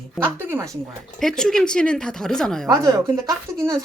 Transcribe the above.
깍두기 맛인 거야. 배추김치는 다 다르잖아요. 맞아요. 근데 깍두기는.